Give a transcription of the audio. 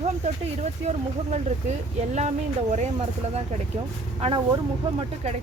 முகம் தொட்டு 21 முகங்கள் இருக்குது. எல்லாமே இந்த ஒரே மரத்தில் தான் கிடைக்கும். ஆனால் ஒரு முகம் மட்டும் கிடைக்கும்.